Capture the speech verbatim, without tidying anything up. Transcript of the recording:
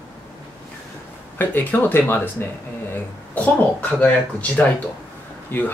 はい、えー、今日のテーマはですね、えー、個の輝く時代という。